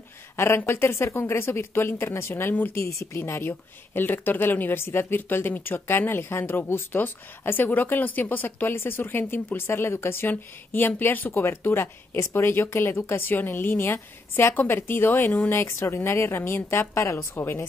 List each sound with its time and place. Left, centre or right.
0.7 s speech: left
2.7 s speech: left